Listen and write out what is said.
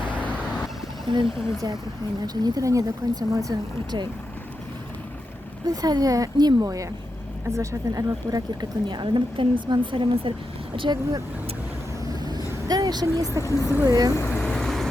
Ja bym powiedziała trochę inaczej. Nie tyle nie do końca moje, co raczej w zasadzie nie moje. A zwłaszcza ten Armapura Kirke to nie, ale nawet ten z Mansery Mansery, znaczy jakby ten jeszcze nie jest taki zły.